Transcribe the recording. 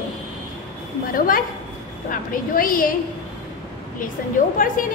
બરોબર? તો આપણે જોઈએ, લેસન જોવું પડશે ને.